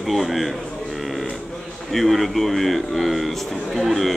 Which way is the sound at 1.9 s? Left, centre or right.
Centre.